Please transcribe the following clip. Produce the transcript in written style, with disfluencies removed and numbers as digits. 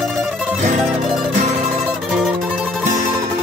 (no speech)